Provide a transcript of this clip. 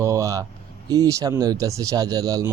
হওয়া। এই সামনে হইতাছে শাহজালাল।